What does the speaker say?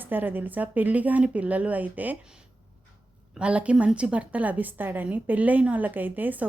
చేస్తారో తెలుసా? పెళ్ళి కాని పిల్లలు అయితే వాళ్ళకి మంచి భర్త లభిస్తాడని, పెళ్ళైన వాళ్ళకైతే.